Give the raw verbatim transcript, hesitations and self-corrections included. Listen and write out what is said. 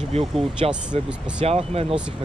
Би около час го спасявахме, носихме.